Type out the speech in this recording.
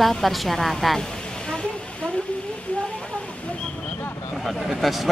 Persyaratan. Tes.